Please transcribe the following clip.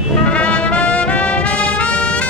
(no speech)